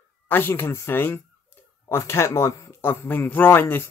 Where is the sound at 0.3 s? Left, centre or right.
Left.